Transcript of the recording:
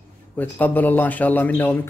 ويتقبل الله إن شاء الله منا ومنكم.